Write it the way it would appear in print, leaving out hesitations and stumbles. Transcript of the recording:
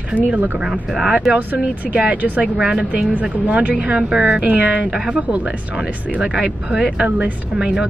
I need to look around for that. We also need to get just like random things like a laundry hamper, and I have a whole list, honestly. Like I put a list on my notes.